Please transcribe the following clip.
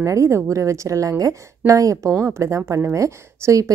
முன்னாடி இதை ஊற வச்சிடலாங்க. நான் எப்போவும் அப்படி தான் பண்ணுவேன். ஸோ இப்போ